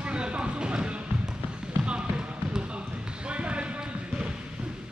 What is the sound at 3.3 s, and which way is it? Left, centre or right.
Basketball bounce, right.